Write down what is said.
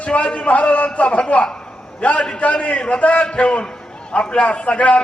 शिवाजी महाराजांचा भगवा या ठिकाणी हृदयात ठेवून आपल्या सगळ्या.